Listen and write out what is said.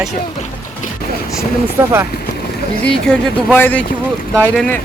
Şimdi Mustafa, bizi ilk önce Dubai'deki bu daireni.